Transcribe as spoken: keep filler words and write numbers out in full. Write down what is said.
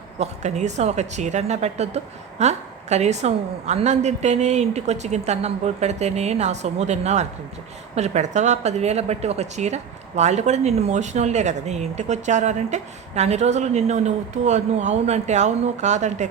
ఒక కనీసం ఒక చీరన్నా పెట్టొద్దు. కనీసం అన్నం తింటేనే ఇంటికి వచ్చి ఇంత అన్నం పెడితేనే నా సొమ్ము తిన్నావు అనిపించింది. మరి పెడతావా పదివేల బట్టి ఒక చీర? వాళ్ళు కూడా నిన్ను మోసినోళ్ళే కదా, నీ ఇంటికి వచ్చారు అని అంటే అన్ని రోజులు నిన్ను నువ్వు తూ నువ్వు అవును అంటే అవును, కాదంటే.